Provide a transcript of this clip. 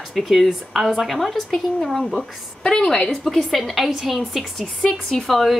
Because I was like, am I just picking the wrong books? But anyway, this book is set in 1866. You follow